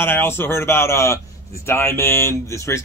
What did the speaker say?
I also heard about this diamond, this race.